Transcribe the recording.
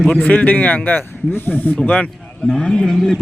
Good fielding அங்கே சுகன். 4 ரன்களை.